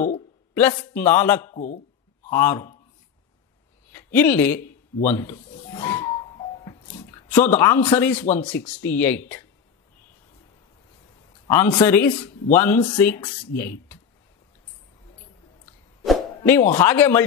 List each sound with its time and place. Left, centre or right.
0.6 s speech: centre
1.5 s speech: left
2.3 s speech: centre
3.9 s speech: centre
5.3 s a sound: centre
7.4 s speech: centre
8.2 s speech: left
8.5 s speech: centre
11.4 s speech: centre
16.1 s a sound: centre
16.7 s speech: centre